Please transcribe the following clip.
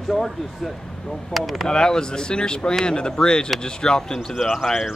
Now that was the center span of the bridge that just dropped into the Ohio.